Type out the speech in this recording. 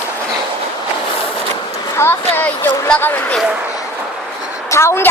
다 왔어요. 이제 올라가면 돼요. 다 온 게.